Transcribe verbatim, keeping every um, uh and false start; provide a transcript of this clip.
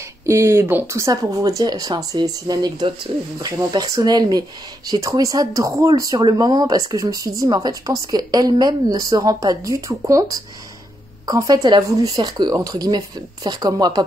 Et bon, tout ça pour vous dire, enfin c'est une anecdote vraiment personnelle, mais j'ai trouvé ça drôle sur le moment parce que je me suis dit, mais en fait je pense qu'elle-même ne se rend pas du tout compte qu'en fait elle a voulu faire que, entre guillemets, faire comme moi, pas.